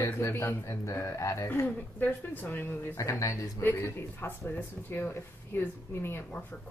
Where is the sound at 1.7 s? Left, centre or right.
Left.